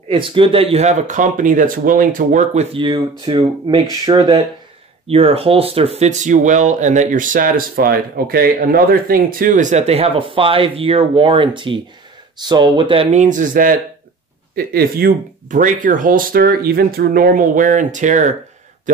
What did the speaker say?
It's good that you have a company that's willing to work with you to make sure that your holster fits you well and that you're satisfied, okay? Another thing too is that they have a 5-year warranty. So what that means is that if you break your holster, even through normal wear and tear,